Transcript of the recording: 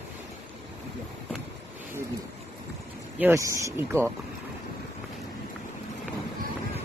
よし、行こう。